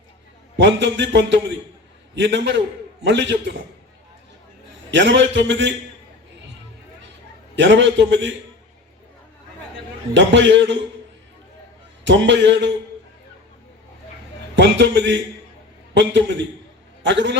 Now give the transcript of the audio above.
19 19. ఈ నెంబరు మళ్ళీ చెప్తున్నా, 89 89 77 97 19 19. అక్కడ ఉన్న.